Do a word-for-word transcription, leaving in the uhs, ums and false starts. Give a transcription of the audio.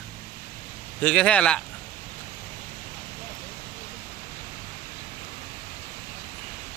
ถือแค่แท้ละ